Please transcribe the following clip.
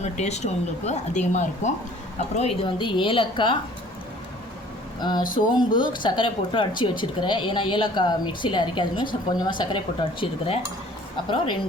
Taste உங்களுக்கு அதிகமாக இருக்கும். அப்புறம் இது வந்து ஏலக்காய், சோம்பு, சர்க்கரை போட்டு அடித்து வச்சுருக்கிறேன். ஏன்னா ஏலக்காய் மிக்சியில் அரைக்காதுன்னு கொஞ்சமாக சர்க்கரை போட்டு அடிச்சிருக்கிறேன். அப்புறம் 2.